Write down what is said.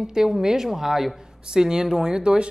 Que ter o mesmo raio. O cilindro 1 e o 2.